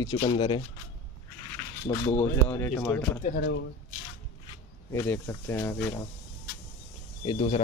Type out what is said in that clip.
चुकंदर है, बब्बू गोशा और ये टमाटर, ये देख सकते हैं आप। ये रहा, ये दूसरा।